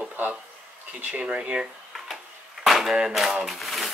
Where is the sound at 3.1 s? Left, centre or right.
Centre.